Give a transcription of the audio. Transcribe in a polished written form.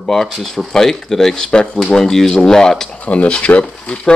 Boxes for pike that I expect we're going to use a lot on this trip. We